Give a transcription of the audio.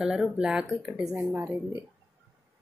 Colour, black, ఇక్కడ design మారింది.